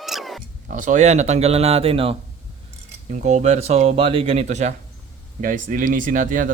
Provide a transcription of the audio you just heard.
Oh, so ayan, natanggal na natin, oh, yung cover. So bali ganito siya. Guys, lilinisin natin yan.